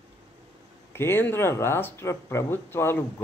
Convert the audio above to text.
కేంద్ర రాష్ట్ర ప్రభుత్వాలు.